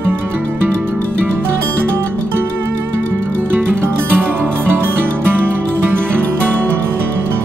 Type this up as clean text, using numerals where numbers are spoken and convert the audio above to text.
(no speech)